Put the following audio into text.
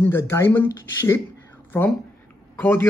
In the diamond shape from Cordial.